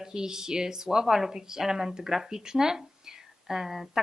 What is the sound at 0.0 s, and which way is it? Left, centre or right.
Speech, centre.